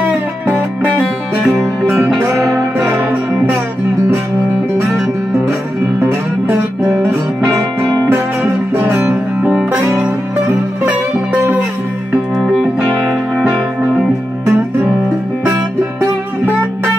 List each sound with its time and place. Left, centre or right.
2.5 s music: centre
5.9 s music: right
8.7 s music: right
9.0 s music: centre
9.7 s music: right
11.3 s music: right
12.4 s music: centre